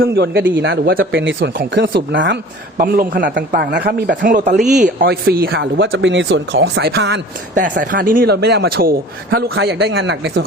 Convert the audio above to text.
รื่องยนต์ก็ดีนะ หรือว่าจะเป็นในส่วนของเครื่องสูบน้ำปั๊มลมขนาดต่างๆนะครับมีแบบทั้งโรตารี่ oil free ค่ะ หรือว่าจะเป็นในส่วนของสายพาน แต่สายพานที่นี่เราไม่ได้เอามาโชว์ ถ้าลูกค้าอยากได้งานหนักในส่วน